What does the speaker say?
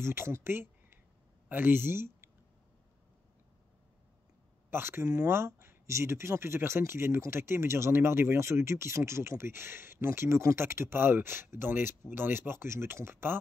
Vous trompez, allez-y. Parce que moi, j'ai de plus en plus de personnes qui viennent me contacter et me dire j'en ai marre des voyants sur YouTube qui sont toujours trompés. Donc ils me contactent pas dans l'espoir que je me trompe pas.